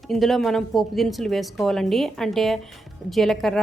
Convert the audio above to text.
ఇందులో మనం పోపు దినుసులు వేసుకోవాలండి. అంటే జీలకర్ర,